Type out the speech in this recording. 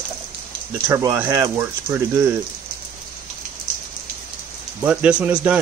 The turbo I have works pretty good. But this one is done.